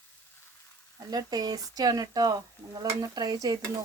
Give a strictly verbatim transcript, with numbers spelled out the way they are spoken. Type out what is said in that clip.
നല്ല ടേസ്റ്റാണ് കേട്ടോ. നിങ്ങളൊന്ന് ട്രൈ ചെയ്ത് നോക്കൂ.